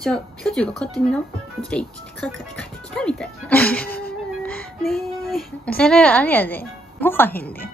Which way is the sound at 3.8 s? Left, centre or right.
Left.